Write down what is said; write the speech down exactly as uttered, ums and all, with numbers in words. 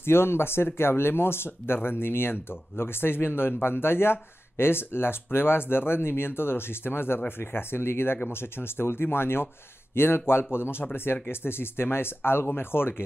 Va a ser que hablemos de rendimiento. Lo que estáis viendo en pantalla es las pruebas de rendimiento de los sistemas de refrigeración líquida que hemos hecho en este último año y en el cual podemos apreciar que este sistema es algo mejor que